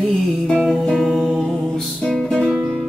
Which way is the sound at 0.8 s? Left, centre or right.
Centre.